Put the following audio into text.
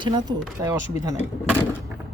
না তো, তাই অসুবিধা নাই।